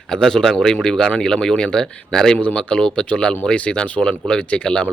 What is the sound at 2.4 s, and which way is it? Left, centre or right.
Speech, left.